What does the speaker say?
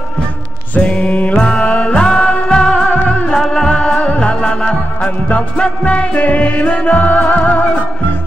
Zing la la la la la la la la en dans met mij de hele nacht.